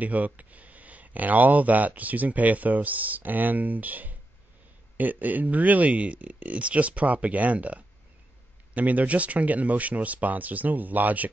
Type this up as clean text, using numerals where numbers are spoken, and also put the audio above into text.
Hook and all that, just using pathos, and it really, it's just propaganda. I mean, they're just trying to get an emotional response. There's no logic.